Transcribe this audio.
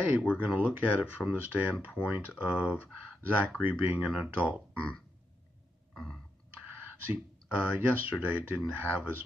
We're going to look at it from the standpoint of Zackory being an adult. See, yesterday it didn't have as